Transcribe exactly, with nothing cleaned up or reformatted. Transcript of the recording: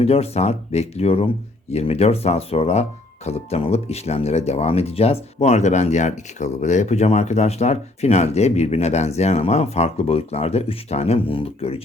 dört saat bekliyorum. yirmi dört saat sonra kalıptan alıp işlemlere devam edeceğiz. Bu arada ben diğer iki kalıbı da yapacağım arkadaşlar. Finalde birbirine benzeyen ama farklı boyutlarda üç tane mumluk göreceğiz.